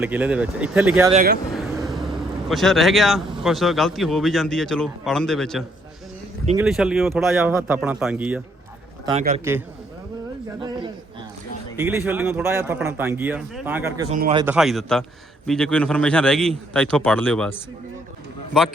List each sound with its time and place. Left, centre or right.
0.0 s a man's voice: centre
1.1 s speech: right
1.5 s a man's voice: centre
9.4 s speech: centre
14.1 s speech: right
14.4 s a man's voice: centre